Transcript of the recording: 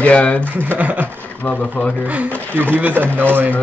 Again. Motherfucker. Dude, he was annoying.